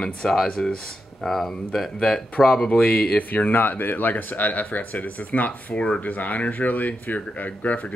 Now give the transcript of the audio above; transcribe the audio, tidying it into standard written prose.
Sizes that probably, if you're not, like I said, I forgot to say this, it's not for designers really. If you're a graphic